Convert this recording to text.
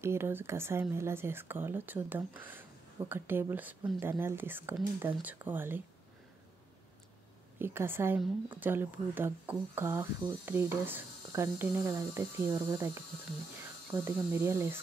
ఈరోజు కషాయం ఎలా చేసుకోవాలో చూద్దాం. ఒక టేబుల్ స్పూన్ ధనియాలు తీసుకొని దంచుకోవాలి. ఈ కషాయము జలుబు, దగ్గు, కాఫ్ 3 డేస్ కంటిన్యూగా తాగితే ఫీవర్ కూడా తగ్గిపోతుంది. కొద్దిగా మిరియాలు.